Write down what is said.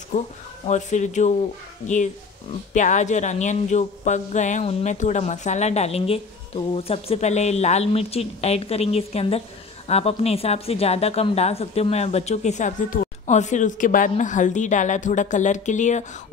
इसको। और फिर जो ये प्याज और अनियन जो पक गए हैं उनमें थोड़ा मसाला डालेंगे। तो सबसे पहले लाल मिर्ची ऐड करेंगे इसके अंदर। आप अपने हिसाब से ज़्यादा कम डाल सकते हो, मैं बच्चों के हिसाब से थोड़ा। और फिर उसके बाद में हल्दी डाला थोड़ा कलर के लिए।